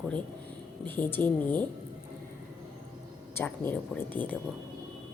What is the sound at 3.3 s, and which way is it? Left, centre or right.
Speech, centre.